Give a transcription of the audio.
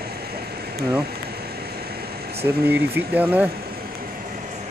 You know, 70, 80 feet down there.